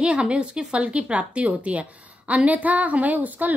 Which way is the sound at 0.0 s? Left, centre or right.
Centre.